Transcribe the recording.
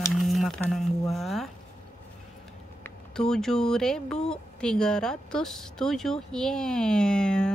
Makanan gua 7.307 yen.